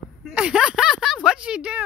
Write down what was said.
What'd she do?